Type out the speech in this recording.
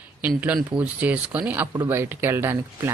ఇంట్లో పూజ చేసుకొని అప్పుడు బయటికి వెళ్ళడానికి ప్లాన్.